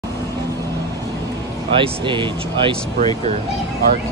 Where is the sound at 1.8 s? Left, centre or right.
Centre.